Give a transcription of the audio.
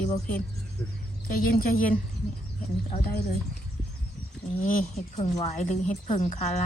บ่เคน ใจเย็นใจเย็นนี่แบบนี้เอาได้เลย นี่เห็ดผึ่งหวายหรือเห็ดผึ่งคาล